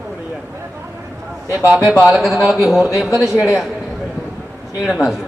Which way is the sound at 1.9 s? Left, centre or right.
Centre.